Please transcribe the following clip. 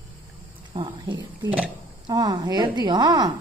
हाँ, हेर दियो, हाँ, हेर दियो, हाँ।